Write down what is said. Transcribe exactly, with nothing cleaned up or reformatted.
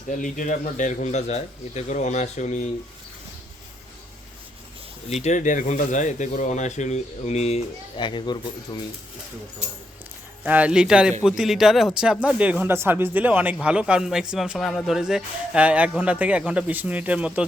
এটা লিটারে আপনার দেড় ঘন্টা যায়, এতে করে অনায়াসে উনি লিটারে দেড় ঘন্টা যায়, এতে করে অনায়াসে উনি উনি এক একর জমি স্প্রে করতে পারবেন। লিটারে, প্রতি লিটারে হচ্ছে আপনার দেড় ঘন্টা সার্ভিস দিলে অনেক ভালো, কারণ ম্যাক্সিমাম সময় আমরা ধরে যে এক ঘন্টা থেকে এক ঘন্টা বিশ মিনিটের মতো।